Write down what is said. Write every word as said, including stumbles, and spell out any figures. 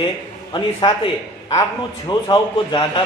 अनि साथै आफ्नो छेउछाउको जग्गा।